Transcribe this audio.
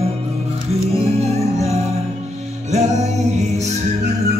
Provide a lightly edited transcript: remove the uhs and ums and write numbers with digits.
လၢယဟံၣ်ဆူ